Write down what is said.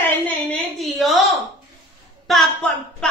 El nene, tío.